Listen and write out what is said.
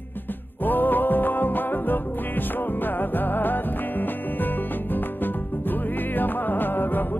ও আমার লক্ষ্মী সোনা রাখি, তুই আমার।